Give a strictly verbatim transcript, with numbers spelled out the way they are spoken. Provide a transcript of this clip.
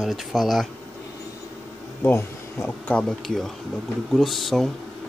Hora de falar. Bom, olha o cabo aqui, ó. Bagulho grossão.